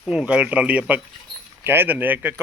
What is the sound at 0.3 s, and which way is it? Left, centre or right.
Speech, centre.